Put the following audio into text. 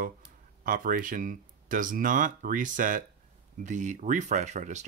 Operation does not reset the refresh register.